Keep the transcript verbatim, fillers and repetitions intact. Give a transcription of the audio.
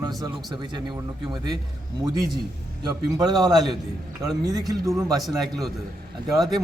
लोकसभेच्या निवडणुकीमध्ये मोदीजी जेव्हा पिंपळगावला आले होते, त्यावेळी मी देखील दुरून भाषण ऐकलं होतं आणि त्यावेळा ते.